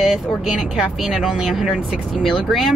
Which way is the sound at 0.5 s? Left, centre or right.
Centre.